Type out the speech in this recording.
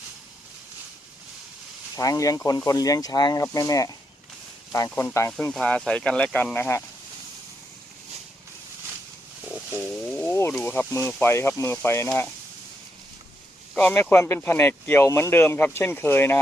ช้างเลี้ยงคนคนเลี้ยงช้างครับแม่ๆ ต่างคนต่างพึ่งพาอาศัยกันและกันนะฮะ โอ้โห ดูครับมือไฟครับมือไฟนะฮะ ก็ไม่ควรเป็นแผนกเกี่ยวเหมือนเดิมครับ เช่นเคยนะฮะ